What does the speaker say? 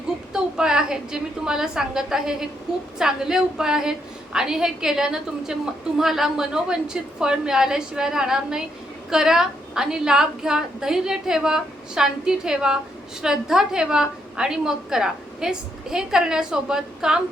गुप्त उपाय आहेत जे मी तुम्हाला सांगत आहे, हे खूप चांगले उपाय आहेत आणि हे केल्यानं तुम्हाला मनोवंचित फळ मिळाल्याशिवाय राहणार नाही. करा आणि लाभ घ्या. धैर्य ठेवा, शांती ठेवा, श्रद्धा ठेवा आणि मग करा. हे करण्यासोबत काम.